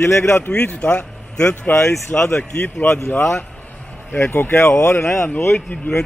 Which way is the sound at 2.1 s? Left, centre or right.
Left.